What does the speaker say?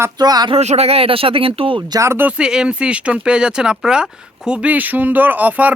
মাত্র 1800 টাকা। এটার সাথে কিন্তু জারদোসি এমসি স্টোন পেয়ে যাচ্ছেন আপনারা, খুবই সুন্দর অফার।